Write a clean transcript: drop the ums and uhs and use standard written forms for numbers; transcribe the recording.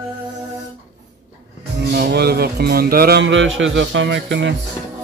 مواد باقی مانده را همراهش اضافه می‌کنیم.